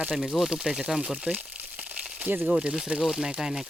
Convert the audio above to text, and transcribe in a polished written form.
आता मी गवत उपटायचं काम करतोय. तेच गवत आहे, दुसरं गवत नाही, काय नाही.